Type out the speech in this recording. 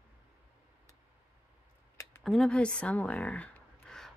I'm going to put it somewhere.